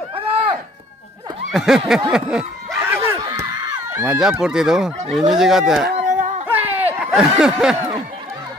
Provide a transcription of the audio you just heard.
Maja purti do, ini jaga te.